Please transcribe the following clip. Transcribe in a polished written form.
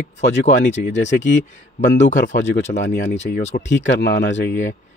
फौजी को आनी चाहिए। जैसे कि बंदूक हर फौजी को चलानी आनी चाहिए, उसको ठीक करना आना चाहिए।